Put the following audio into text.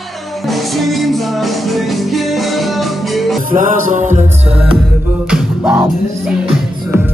Flowers on the table.